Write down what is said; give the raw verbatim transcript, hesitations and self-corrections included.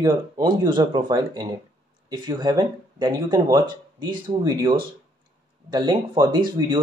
Your own user profile in it. If you haven't, then you can watch these two videos. The link for these videos